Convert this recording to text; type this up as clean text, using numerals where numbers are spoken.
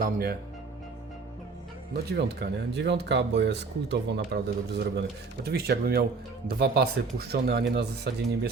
Dla mnie no dziewiątka, nie? Dziewiątka, bo jest kultowo naprawdę dobrze zrobiony. Oczywiście jakbym miał dwa pasy puszczone, a nie na zasadzie niebieski.